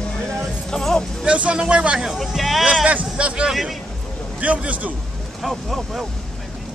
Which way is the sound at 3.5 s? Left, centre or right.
Centre.